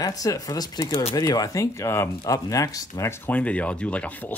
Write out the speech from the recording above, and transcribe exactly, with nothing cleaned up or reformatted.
That's it for this particular video. I think um, up next, my next coin video, I'll do like a full